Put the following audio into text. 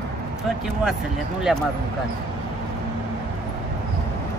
Toate oasele, nu le-am aruncat.